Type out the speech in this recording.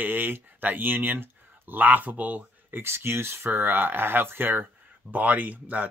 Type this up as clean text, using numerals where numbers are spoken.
that union, laughable excuse for a healthcare body that